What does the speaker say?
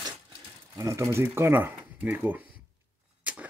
Aina tämmöisiä kana, niinku.